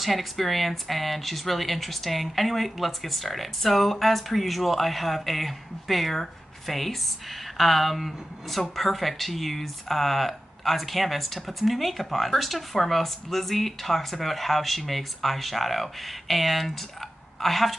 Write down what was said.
Experience, and she's really interesting. Anyway, let's get started. So as per usual, I have a bare face, so perfect to use as a canvas to put some new makeup on. First and foremost, Lizzie talks about how she makes eyeshadow, and I have to